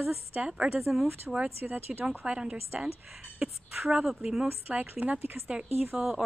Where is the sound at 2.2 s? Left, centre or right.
Right.